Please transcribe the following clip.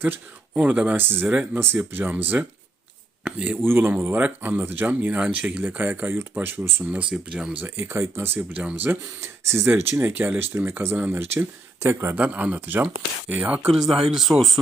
Onu da ben sizlere nasıl yapacağımızı uygulamalı olarak anlatacağım. Yine aynı şekilde KYK yurt başvurusunu nasıl yapacağımızı, e-kayıt nasıl yapacağımızı sizler için, ek yerleştirme kazananlar için tekrardan anlatacağım. Hakkınızda hayırlısı olsun.